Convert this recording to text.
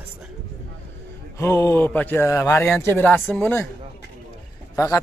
Xo'p, aka, variantga berasizmi buni? Faqat.